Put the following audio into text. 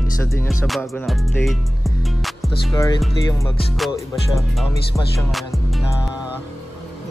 Isa din yun sa bago na update. Tapos currently yung mags ko, iba siya. Naka-mismatch siya ngayon na.